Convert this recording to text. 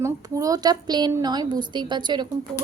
এবং পুরোটা প্লেন নয়, বুঝতেই পারছো, এরকম পুরো।